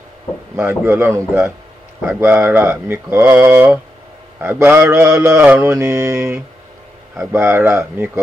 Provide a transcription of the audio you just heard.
Máa gbé Ọlọ́run ga. Agbára mi kọ́, agbára Ọlọ́run ni, agbára mi kọ́.